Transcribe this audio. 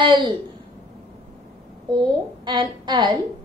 L, O and L.